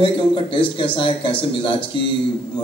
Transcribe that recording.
है कि उनका टेस्ट कैसा है, कैसे मिजाज की।